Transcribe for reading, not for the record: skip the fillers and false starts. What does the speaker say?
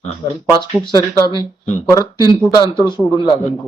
कारण 5 फूट सरीत आम्ही परत 3 फूट अंतर सोडून लागण करतो.